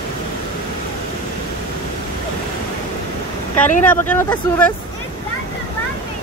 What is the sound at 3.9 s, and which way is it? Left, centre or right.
Speech, centre.